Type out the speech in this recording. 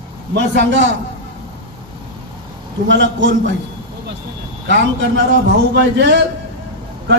मग सांगा, तुम्हाला कोण पाहिजे? काम करणारा भाऊ पाहिजे का?